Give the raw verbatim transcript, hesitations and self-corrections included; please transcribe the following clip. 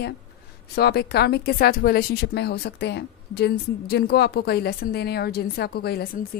है। सो, आप एक कार्मिक के साथ रिलेशनशिप में हो सकते हैं जिन जिनको आपको कई लेसन देने और जिनसे आपको कई लेसन।